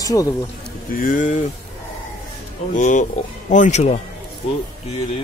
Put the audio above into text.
Kilodur bu? Düyü bu 10 kilo. Bu düyü.